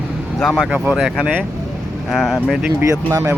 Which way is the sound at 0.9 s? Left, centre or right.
Centre.